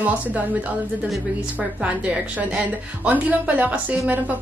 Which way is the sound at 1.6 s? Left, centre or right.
Centre.